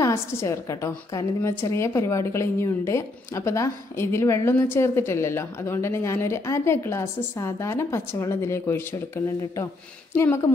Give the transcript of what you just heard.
Last ചേർക്കട്ടോ, കാരണം ഇതിന്മേൽ ചെറിയ പരിപാടികൾ ഇനിയുണ്ട്. അപ്പോൾ ദാ ഇതിൽ വെള്ളമൊന്നും ചേർത്തിട്ടില്ലല്ലോ, അതുകൊണ്ട് തന്നെ ഞാനൊരു അര ഗ്ലാസ് സാധാരണ പച്ചവെള്ളം ഇതിലേക്ക് ഒഴിച്ചു കൊടുക്കുന്നുണ്ട് കേട്ടോ. ഇനി നമുക്ക്